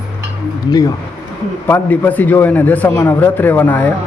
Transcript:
લ્યો, 5 દી પછી જો એને દશામાના વ્રત રહેવાના હે.